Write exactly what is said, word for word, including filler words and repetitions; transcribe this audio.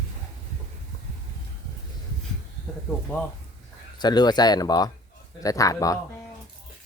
กระตุกบ่ ใส่เรือใส่อันนั้นบ่ใส่ถาดบ่ แต่